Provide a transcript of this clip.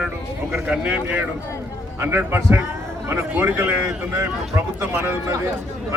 ఒకరికి అన్యాయం చేయడు. 100% మన కోరికలు ఏదైతున్నాయో ఇప్పుడు ప్రభుత్వం మనది ఉన్నది.